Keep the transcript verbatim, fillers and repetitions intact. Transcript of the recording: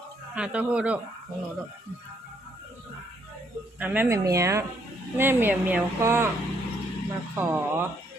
อ่ะเต้าหู้ด้วยของหนูด้วย อ่ะแม่เหมียวเหมียวแม่เหมียวเหมียวก็ มาขอ